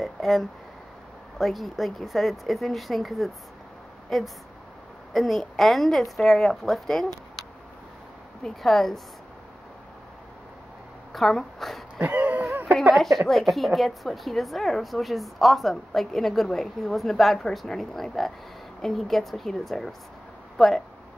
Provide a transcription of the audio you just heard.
And like you said, it's interesting because it's in the end it's very uplifting because karma, pretty much. Like, he gets what he deserves, which is awesome, like in a good way. He wasn't a bad person or anything like that, and he gets what he deserves. But